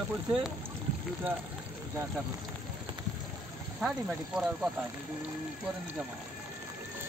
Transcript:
পড়ছে, দুটা ঝাঁকা পড়ছে। খাটি মাটি পড়ার কথা, কিন্তু পরে নি কেমন।